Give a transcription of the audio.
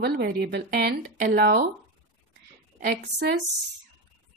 Variable and allow access.